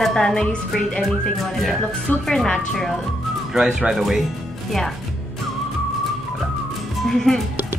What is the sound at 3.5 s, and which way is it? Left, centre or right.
Speech, centre.